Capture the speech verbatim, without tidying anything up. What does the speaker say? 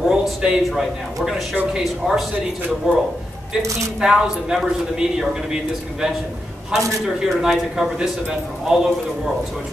World stage right now. We're going to showcase our city to the world. fifteen thousand members of the media are going to be at this convention. Hundreds are here tonight to cover this event from all over the world. So it's